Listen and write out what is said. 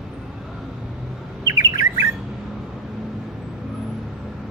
(no speech)